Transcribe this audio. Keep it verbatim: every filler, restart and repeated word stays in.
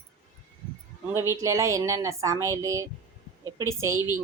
உங்கள் வீட்டிலலாம் என்னென்ன சமையல், எப்படி செய்வீங்க?